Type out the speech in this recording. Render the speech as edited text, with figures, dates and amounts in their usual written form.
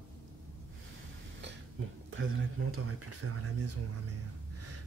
Bon, très honnêtement, t'aurais pu le faire à la maison, hein, mais.